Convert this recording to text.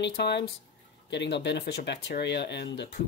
Many times, getting the beneficial bacteria and the poop.